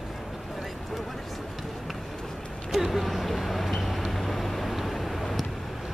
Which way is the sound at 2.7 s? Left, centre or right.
Centre.